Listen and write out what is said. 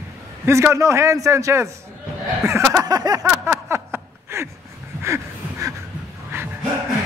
He's got no hands, Sanchez.